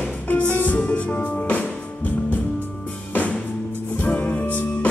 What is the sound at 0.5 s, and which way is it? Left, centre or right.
Music, left.